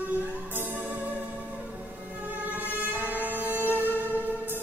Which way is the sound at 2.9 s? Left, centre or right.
Right.